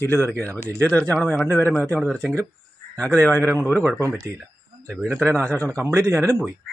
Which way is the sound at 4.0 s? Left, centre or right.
Right.